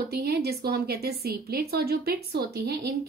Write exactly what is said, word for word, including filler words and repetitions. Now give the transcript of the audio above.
होती हैं जिसको हम कहते हैं सी प्लेट्स, और जो पिट्स होती हैं इन।